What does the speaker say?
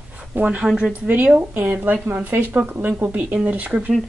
100th video, and like me on Facebook. Link will be in the description.